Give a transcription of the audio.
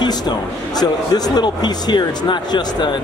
Keystone. So this little piece here, it's not just an